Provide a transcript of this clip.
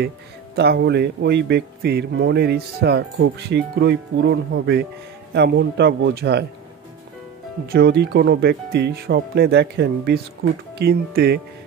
তাহলে ওই ব্যক্তির মনের ইচ্ছা খুব শীঘ্রই পূরণ হবে এমনটা বোঝায়। যদি কোনো ব্যক্তি স্বপ্নে দেখেন বিস্কুট কিনতে।